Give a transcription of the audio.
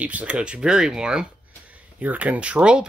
Keeps the coach very warm. Your control